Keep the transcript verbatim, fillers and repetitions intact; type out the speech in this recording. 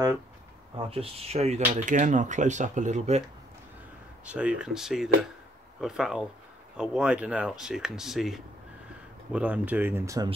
So I'll just show you that again. I'll close up a little bit so you can see the, in fact I'll, I'll widen out so you can see what I'm doing in terms